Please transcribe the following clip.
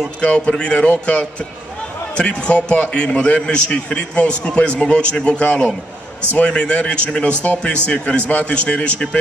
Vtkal prvine rocka, trip-hopa in moderniških ritmov skupaj z mogočnim vokalom. S svojimi energičnimi nastopi si je karizmatični reški.